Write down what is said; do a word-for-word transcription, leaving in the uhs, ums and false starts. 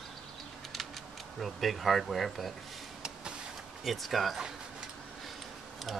Real big hardware, but it's got uh,